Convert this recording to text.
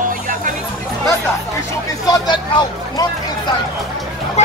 You are coming to Better, it should be sorted out, not inside.